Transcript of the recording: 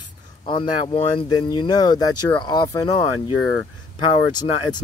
on that one, then you know that's your off and on. Your power, it's